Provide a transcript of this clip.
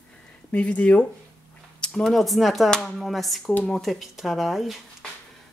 Mes vidéos, mon ordinateur, mon massicot, mon tapis de travail.